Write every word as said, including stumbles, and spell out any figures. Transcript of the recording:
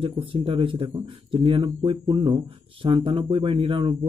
যে কোশ্চেনটা রয়েছে দেখো যে নিরানব্বই পূর্ণ সাতানব্বই বাই নিরানব্বই।